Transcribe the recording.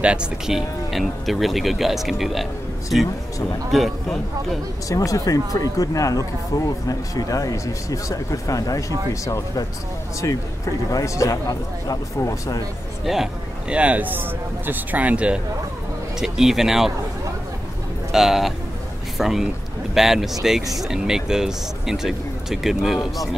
That's the key, and the really good guys can do that. So you must be feeling pretty good now, looking forward for the next few days. You've set a good foundation for yourself. You've had two pretty good races at the four, so... Yeah, it's just trying to even out from the bad mistakes and make those into good moves.